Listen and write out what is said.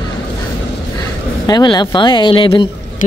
Ay, wala pa. 11.